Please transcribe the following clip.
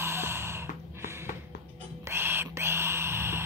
Baby.